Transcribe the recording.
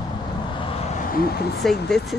And you can see this